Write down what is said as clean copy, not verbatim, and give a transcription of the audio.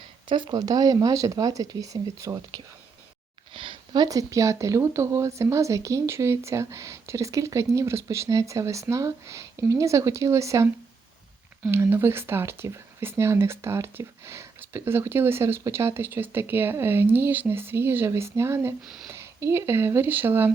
Це складає майже 28%. 25 лютого, зима закінчується, через кілька днів розпочнеться весна, і мені захотілося нових стартів, весняних стартів. Захотілося розпочати щось таке ніжне, свіже, весняне, і вирішила.